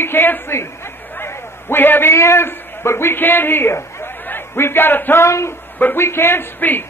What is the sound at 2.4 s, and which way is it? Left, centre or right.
A man's voice, left.